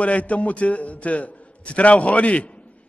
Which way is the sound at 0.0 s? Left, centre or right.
Left.